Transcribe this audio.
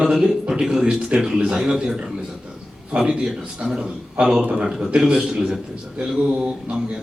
ಕನ್ನಡದಲ್ಲಿ ಪರ್ಟಿಕ್ಯುಲರ್ ಎಷ್ಟು theatre release? 50 theatre release ಆಗ್ತದೆ, 50 ಥಿಯೇಟರ್ಸ್ ಕನ್ನಡದಲ್ಲಿ. All over Karnataka. Telugu ಎಷ್ಟು ರಿಲೀಸ್ ಆಗ್ತದೆ ಸರ್? ತೆಲುಗು ನಮಗೆ.